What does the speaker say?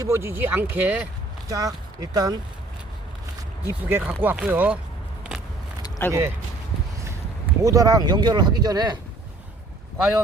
뒤집어지지 않게 쫙 일단 이쁘게 갖고 왔고요. 아이고. 예. 모터랑 연결을 하기 전에 과연.